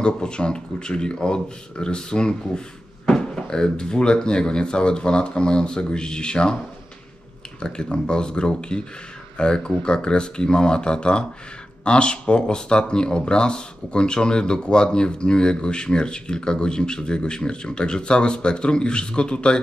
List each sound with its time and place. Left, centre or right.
0.0 s speech: left
7.6 s speech: left